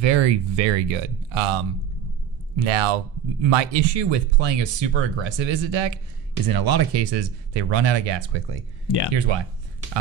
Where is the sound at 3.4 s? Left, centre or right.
Right.